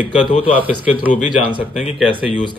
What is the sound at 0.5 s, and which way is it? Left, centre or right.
Speech, centre.